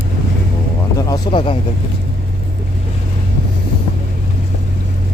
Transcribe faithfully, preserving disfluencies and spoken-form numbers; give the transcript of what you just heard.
그리고 완전 아수라장이 됐겠지.